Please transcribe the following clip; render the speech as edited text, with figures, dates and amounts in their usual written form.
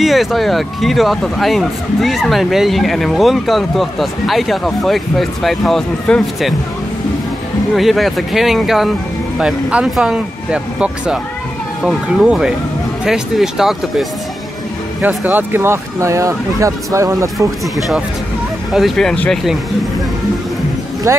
Hier ist euer Kido 801. Diesmal melde ich in einem Rundgang durch das Aichacher Volksfest 2015. Wie man hier bereits erkennen kann, beim Anfang der Boxer von Clove. Teste, wie stark du bist. Ich habe es gerade gemacht, naja, ich habe 250 geschafft. Also ich bin ein Schwächling. Gleich